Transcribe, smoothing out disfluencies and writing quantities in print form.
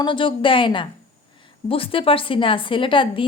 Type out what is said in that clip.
মনোযোগ দেয় না। বুঝতে পারছি না ছেলেটা দিন।